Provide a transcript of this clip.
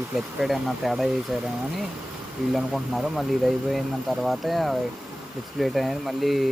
Clutch plate ఏమన్నా తేడా చేశారేమో అని వీళ్ళు అనుకుంటున్నారు. మళ్ళీ ఇది అయిపోయిన తర్వాత క్లచ్ ప్లేట్ అనేది మళ్ళీ.